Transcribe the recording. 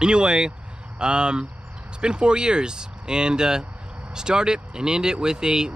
Anyway, it's been 4 years, and start it and end it with a